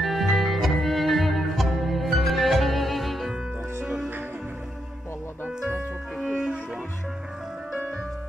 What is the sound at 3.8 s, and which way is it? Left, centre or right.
Music, centre.